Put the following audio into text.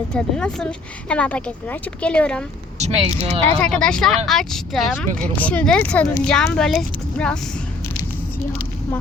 Tadı nasılmış? Hemen paketini açıp geliyorum. Çeşmeye gidiyorlar. Evet arkadaşlar, Bunlar açtım. Çeşme grubu. Şimdi tadacağım. Böyle biraz siyah.